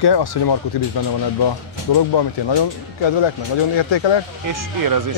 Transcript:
Az, hogy a Markó Tibi is benne van ebbe a dologba, amit én nagyon kedvelek, meg nagyon értékelek. És érezni.